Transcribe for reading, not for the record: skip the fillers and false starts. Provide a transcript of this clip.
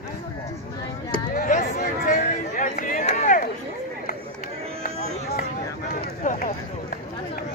Yes, sir, Terry. Yeah, team.